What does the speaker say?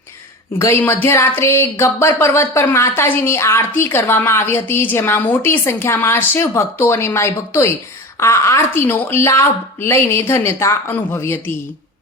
ગઈ મધ્યરાત્રે ગબ્બર પર્વત પર માતાજીની આરતી કરવામાં આવી હતી, જેમાં મોટી સંખ્યામાં શિવ ભક્તો અને માઈ ભક્તોએ આ આરતીનો લાભ લઈને ધન્યતા અનુભવી હતી.